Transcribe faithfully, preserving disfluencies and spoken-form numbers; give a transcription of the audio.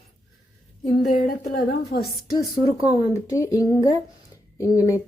இந்த இடத்துல தான் ஃபஸ்ட்டு சுருக்கம் வந்துட்டு இங்கே இங்கே.